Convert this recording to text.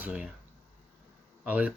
Але.